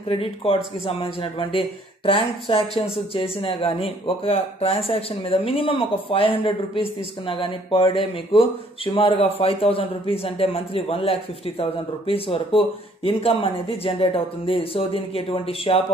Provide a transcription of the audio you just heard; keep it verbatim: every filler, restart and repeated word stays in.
Credit కార్డ్స్కి సంబంధించినటువంటి transactions చేసినా కానీ ఒక ట్రాన్సాక్షన్ మీద మినిమం ఒక five hundred rupees తీసుకున్నా కానీ పర్ డే మీకు సుమారుగా five thousand rupees అంటే monthly one lakh fifty thousand rupees వరకు ఇన్కమ్ అనేది జనరేట్ అవుతుంది. సో దీనికి ఎటువంటి షాప్.